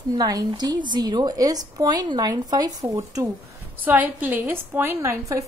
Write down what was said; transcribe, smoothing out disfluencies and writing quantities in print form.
90 0 is 0.9542. So I place 0.95.